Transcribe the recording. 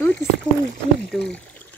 Tudo escondido.